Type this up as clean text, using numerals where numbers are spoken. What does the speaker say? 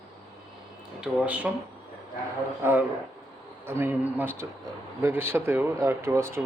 একটা ওয়াশরুম, আর আমি মাস্টার বেডের সাথেও আরেকটা ওয়াশরুম।